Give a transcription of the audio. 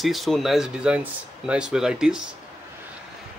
See, so nice designs, nice varieties.